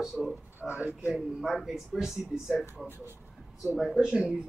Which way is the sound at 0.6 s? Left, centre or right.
Right.